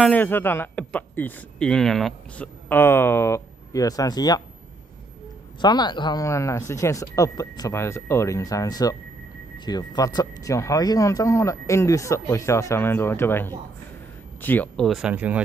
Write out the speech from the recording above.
列车到了111年了，12月31号，上来上来时间是2分，车牌是2034，记得发车，将好一个账号的 N 绿色，我下上面左这边923全块。